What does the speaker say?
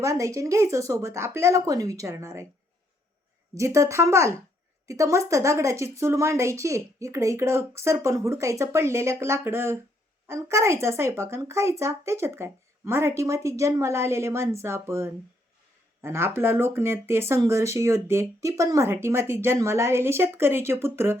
बांधायचे आणि घ्यायचं सोबत. आपल्याला कोण विचारणार आहे? जिथं थांबाल तिथं मस्त दगडाची चूल मांडायची, इकडं इकडं सरपण हुडकायचं, पडलेल्या लाकडं, आणि करायचा स्वयंपाक आणि खायचा. त्याच्यात काय? मराठी मातीत जन्माला आलेले माणसं आपण. आणि आपला लोकनेते संघर्ष योद्धे, ती पण मराठी मातीत जन्माला आलेले शेतकऱ्याचे पुत्र.